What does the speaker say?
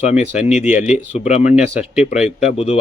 ಸ್ವಾಮಿ ಸನ್ನಿಧಿಯಲ್ಲಿ ಸುಬ್ರಹ್ಮಣ್ಯ ಷಷ್ಠಿ ಪ್ರಯುಕ್ತ ಬುಧವಾರ.